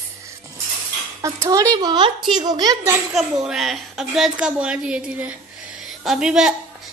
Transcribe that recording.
अब थोड़ी बहुत ठीक हो गई, अब दर्द कम हो रहा है, अब दर्द कम हो रहा है धीरे धीरे। अभी मैं।